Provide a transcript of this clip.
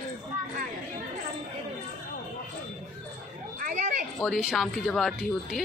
और ये शाम की जब आरती होती है।